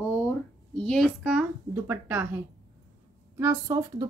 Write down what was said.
और ये इसका दुपट्टा है, इतना सॉफ्ट।